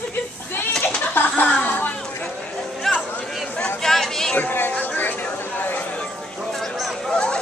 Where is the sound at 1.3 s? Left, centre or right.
Left.